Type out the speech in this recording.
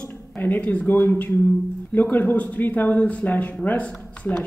and it is going to localhost 3000 slash rest slash.